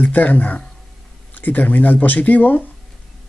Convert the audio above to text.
Alterna y terminal positivo.